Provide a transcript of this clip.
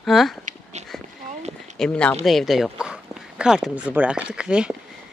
Ha? Emine abla evde yok. Kartımızı bıraktık ve